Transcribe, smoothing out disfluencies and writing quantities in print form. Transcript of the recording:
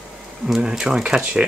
I'm going to try and catch it.